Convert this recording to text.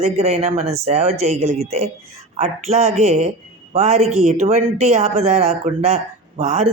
దగ్గరైనా మనం సేవ చేయగలిగితే అట్లాగే వారికి ఎటువంటి ఆపద రాకుండా వారు.